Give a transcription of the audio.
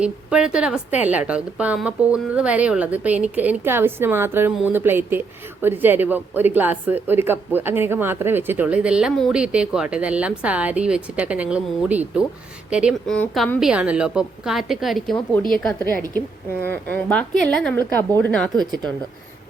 ഇപ്പോഴത്തെ ഒരു അവസ്ഥയല്ല കേട്ടോ, ഇതിപ്പോൾ അമ്മ പോകുന്നത് വരെയുള്ളത്. ഇപ്പോൾ എനിക്ക് ആവശ്യത്തിന് മാത്രം ഒരു 3 പ്ലേറ്റ്, ഒരു ചരുവം, ഒരു ഗ്ലാസ്, ഒരു കപ്പ് അങ്ങനെയൊക്കെ മാത്രമേ വെച്ചിട്ടുള്ളൂ. ഇതെല്ലാം മൂടിയിട്ടേക്കും കേട്ടോ. ഇതെല്ലാം സാരി വെച്ചിട്ടൊക്കെ ഞങ്ങൾ മൂടിയിട്ടു. കാര്യം കമ്പിയാണല്ലോ, അപ്പം കാറ്റൊക്കെ അടിക്കുമ്പോൾ പൊടിയൊക്കെ അത്രയും അടിക്കും. ബാക്കിയെല്ലാം നമ്മൾ കബോർഡിനകത്ത് വെച്ചിട്ടുണ്ട്.